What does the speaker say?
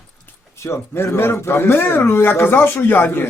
Всьо, мир миром, та мир, ну, я казав, што я ні.